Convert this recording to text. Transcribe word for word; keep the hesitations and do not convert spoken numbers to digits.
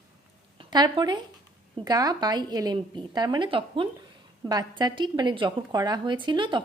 তারপরে গা by LMP, তার মানে তখন বাচ্চাটি, মানে যখন করা হয়েছিল তখন।